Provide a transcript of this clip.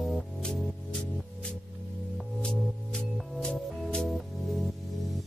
(no speech)